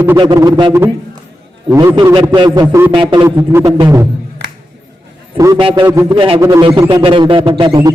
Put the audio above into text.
ಕರ್ಕೊಡ್ತಾ ಇದ್ದೀವಿ. ಲೈಸೂರು ವರ್ಸಸ್ ಶ್ರೀ ಮಹಾಕಾಳಿ ಚಿಂಚಲಿ ತಂಡವರು. ಶ್ರೀ ಮಹಾಕಾಳಿ ಚಿಂಚಲಿ ಹಾಗೂ ಲೈಸೂರು ತಂಡವರು.